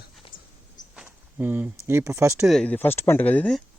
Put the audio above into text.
ఇప్పుడు ఫస్ట్ ఇది ఫస్ట్ పంట కదా ఇది?